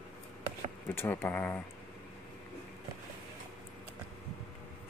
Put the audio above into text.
不错吧？